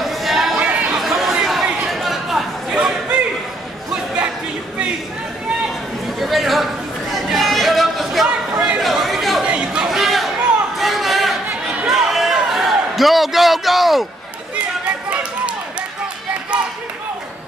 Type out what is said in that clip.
Come on your feet. Get on your feet. Push back to your feet. Get ready to hook. Get up, let's go. Here we go. There you go. Go, go, go! Back up, back up, back up.